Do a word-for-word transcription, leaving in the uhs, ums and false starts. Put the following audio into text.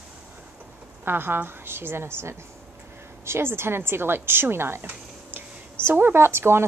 Uh-huh, she's innocent. She has a tendency to like chewing on it. So we're about to go on a